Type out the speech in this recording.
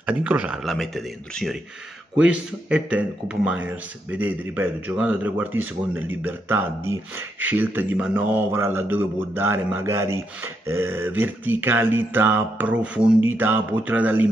Ad incrociare la mette dentro, signori. Questo è Teun Koopmeiners, vedete, ripeto, giocando da trequartista con libertà di scelta di manovra, laddove può dare magari verticalità, profondità, può tirare.